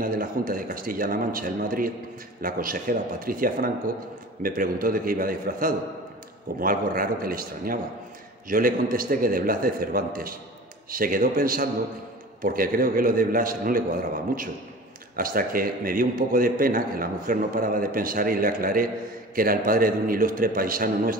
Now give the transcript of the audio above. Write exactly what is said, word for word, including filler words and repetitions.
De la Junta de Castilla-La Mancha en Madrid, la consejera Patricia Franco, me preguntó de qué iba disfrazado, como algo raro que le extrañaba. Yo le contesté que de Blas de Cervantes. Se quedó pensando, porque creo que lo de Blas no le cuadraba mucho, hasta que me dio un poco de pena que la mujer no paraba de pensar y le aclaré que era el padre de un ilustre paisano nuestro.